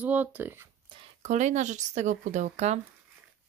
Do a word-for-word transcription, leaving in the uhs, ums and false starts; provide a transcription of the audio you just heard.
Złotych. Kolejna rzecz z tego pudełka.